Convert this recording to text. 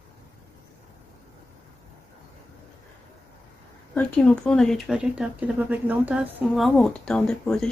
Aqui no fundo a gente vai ajeitar, porque dá pra ver que não tá assim igual ao outro. Então depois a